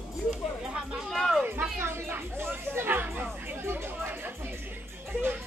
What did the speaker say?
My son be like, sit down.